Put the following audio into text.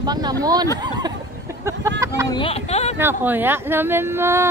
Bang namon. Nahuya. Nahuya namin mo.